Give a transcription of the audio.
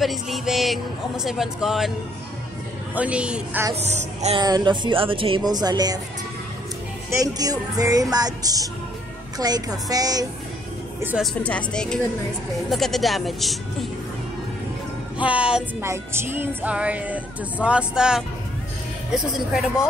Everybody's leaving, almost everyone's gone. Only us and a few other tables are left. Thank you very much, Clay Cafe. This was fantastic. It was a nice place. Look at the damage. Hands, my jeans are a disaster. This was incredible.